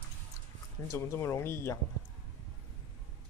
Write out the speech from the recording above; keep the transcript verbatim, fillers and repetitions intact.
你怎么这么容易痒啊？